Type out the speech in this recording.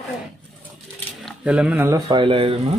எல்லாமே நல்லா ஃபாயில் ஆகிருங்க.